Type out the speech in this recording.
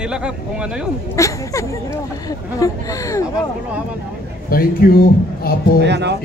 Nila, Kap, kung ano yun. Thank you, Apo. Ayan, oh.